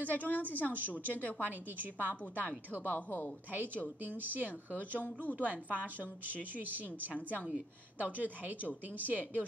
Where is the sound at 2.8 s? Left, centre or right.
Left.